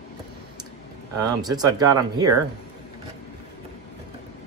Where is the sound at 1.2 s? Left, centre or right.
Centre.